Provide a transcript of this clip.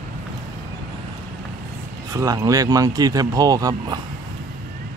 ฝรั่งเรียก Monkey Temple ครับ